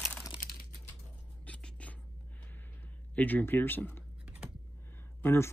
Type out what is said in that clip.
Adrian Peterson. Leonard.